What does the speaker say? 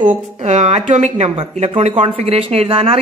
Atomic number, electronic configuration എഴുതാൻ.